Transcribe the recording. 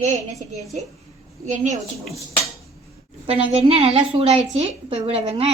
எண்ணெய் சட்டி வச்சு எண்ணெயை ஊற்றிக்குவோம். இப்போ நான் எண்ணெய் நல்லா சூடாயிடுச்சு. இப்போ இவ்வளோ வெங்காயம்.